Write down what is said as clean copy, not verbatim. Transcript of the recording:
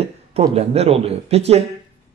problemler oluyor. Peki.